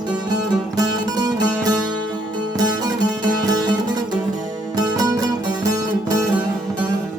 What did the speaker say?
(no speech)